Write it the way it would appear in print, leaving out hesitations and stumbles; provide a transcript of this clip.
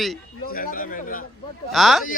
हा.